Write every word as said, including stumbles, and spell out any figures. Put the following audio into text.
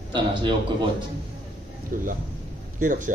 Tänään se joukkue voitti. Kyllä. Kiitoksia.